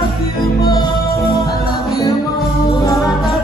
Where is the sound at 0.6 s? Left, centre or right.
Centre.